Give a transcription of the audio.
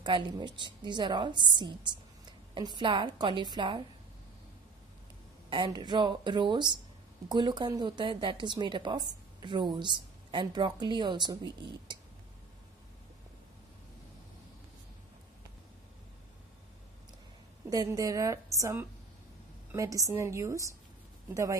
Kali mirch. These are all seeds. And flower, cauliflower and rose, gulkand hota hai, that is made up of rose, and broccoli also we eat. Then there are some medicinal use.